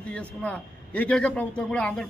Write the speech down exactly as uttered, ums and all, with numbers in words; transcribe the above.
చేసుకున్న ఏకైక ప్రభుత్వం కూడా ఆంధ్ర.